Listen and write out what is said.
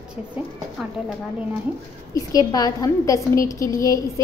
अच्छे से आटा लगा लेना है। इसके बाद हम 10 मिनट के लिए इसे।